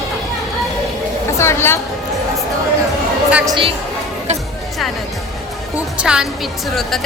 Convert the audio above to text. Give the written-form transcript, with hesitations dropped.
कसं वाटलं साक्षी? छान होता. खूप छान पिक्चर होता.